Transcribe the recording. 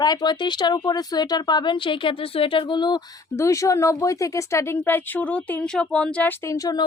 প্রায় 35টার উপরে সোয়েটার পাবেন। সেই ক্ষেত্রে সোয়েটারগুলো 290 থেকে স্টার্টিং প্রাইস শুরু, 350, 390।